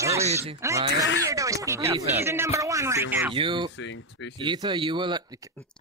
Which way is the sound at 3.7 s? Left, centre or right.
Left.